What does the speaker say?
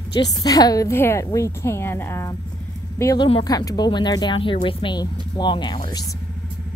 just so that we can be a little more comfortable when they're down here with me long hours.